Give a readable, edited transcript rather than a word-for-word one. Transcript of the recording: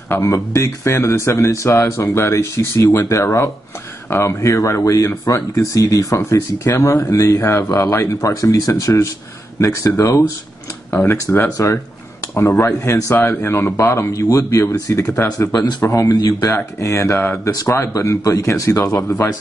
I'm a big fan of the 7-inch size, so I'm glad HTC went that route. Here right away in the front, you can see the front-facing camera, and then you have light and proximity sensors next to those, next to that, sorry. On the right-hand side and on the bottom, you would be able to see the capacitive buttons for home menu, back, and the scribe button, but you can't see those while the device